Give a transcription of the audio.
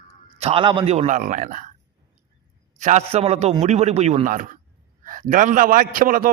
చాలామంది ఉన్నారు నాయన. శాస్త్రములతో ముడిపడిపోయి ఉన్నారు, గ్రంథవాక్యములతో.